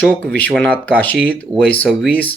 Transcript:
अशोक विश्वनाथ काशीद, वय 26.